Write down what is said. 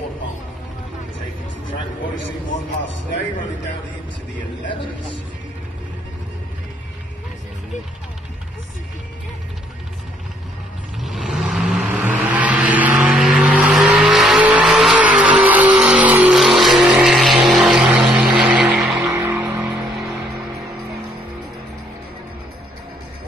Taking to the track, we've already seen one pass today, running down into the 11s.